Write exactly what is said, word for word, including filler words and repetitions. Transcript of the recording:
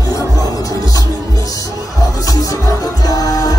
You have to the sweetness of a season paradise.